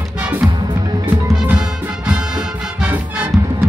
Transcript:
(no speech)